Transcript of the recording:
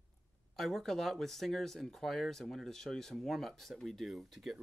I work a lot with singers and choirs. I wanted to show you some warm-ups that we do to get